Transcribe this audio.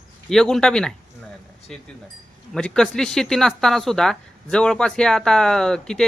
एक गुंठा बी नाही? नाही नाही, शेती नाही. म्हणजे कसलीच शेती नसताना सुद्धा जवळपास हे आता किती?